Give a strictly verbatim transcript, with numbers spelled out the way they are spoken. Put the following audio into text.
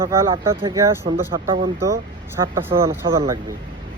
সকাল আটটা থেকে সন্ধ্যা সাতটা পর্যন্ত সাতটা সাজান সাজান লাগবে।